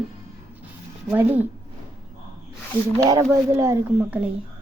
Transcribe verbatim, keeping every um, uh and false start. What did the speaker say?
வலி. இது வேற பதிலாக இருக்கு மக்களே.